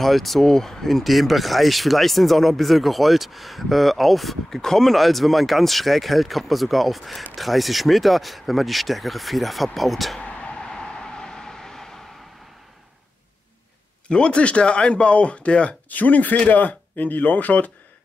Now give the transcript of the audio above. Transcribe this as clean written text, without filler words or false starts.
Halt so in dem Bereich. Vielleicht sind sie auch noch ein bisschen gerollt aufgekommen. Also wenn man ganz schräg hält, kommt man sogar auf 30 Meter, wenn man die stärkere Feder verbaut. Lohnt sich der Einbau der Tuningfeder in die Longshot?